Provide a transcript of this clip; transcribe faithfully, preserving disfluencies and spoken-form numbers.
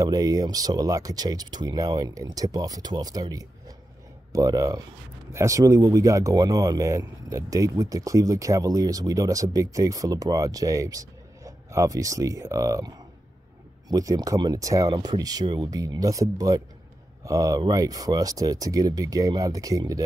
A M, so a lot could change between now and, and tip off at twelve thirty. But uh, that's really what we got going on, man. The date with the Cleveland Cavaliers. We know that's a big thing for LeBron James. Obviously, um, with them coming to town, I'm pretty sure it would be nothing but uh, right for us to, to get a big game out of the King today.